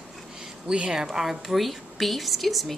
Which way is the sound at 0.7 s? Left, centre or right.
Centre.